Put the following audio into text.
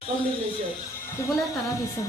কোন দিন লইছ? এগুলো তারা দিছে।